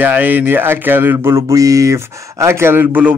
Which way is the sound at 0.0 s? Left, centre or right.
Right.